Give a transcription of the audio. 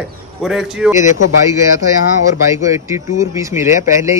और एक चीज ये देखो, भाई गया था यहाँ और भाई को 82 रुपीस मिले हैं पहले।